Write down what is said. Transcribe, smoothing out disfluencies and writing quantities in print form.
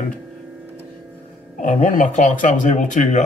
On one of my clocks, I was able to